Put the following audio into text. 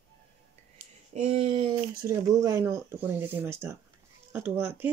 それが妨害のところに出ていました。あとは、